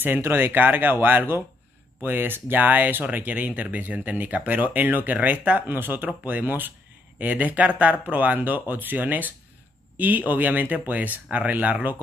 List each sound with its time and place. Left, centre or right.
0.0 s speech: right